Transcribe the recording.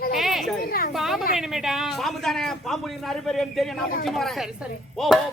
ஏய், பாம்பு வேணுமேடா. பாம்பு தானே, பாம்பு நிறைய பேர் எனக்கு தெரியும், நான் புடிச்சுன்னு வரேன். சரி சரி. ஓ ஓ.